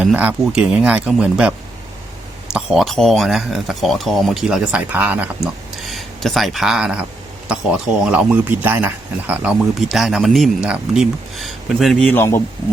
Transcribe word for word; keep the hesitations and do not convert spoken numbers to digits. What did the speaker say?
อนอาพูดเก่งง่ายๆ ก็เหมือนแบบ ตะขอทองอะนะตะขอทองบางทีเราจะใส่ผ้านะครับเนาะ จะใส่ผ้านะครับ ตะขอทองเราเอามือบิดได้นะนะครับเรามือบิดได้นะมันนิ่มนะครับนิ่มเพื่อนๆพี่ลอง